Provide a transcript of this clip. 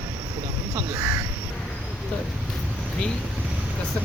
पुढे आपण सांगूया. तर दही कसं?